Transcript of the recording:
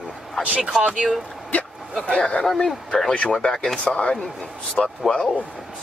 She called you? Yeah. Okay. Yeah, and I mean, apparently she went back inside and slept well.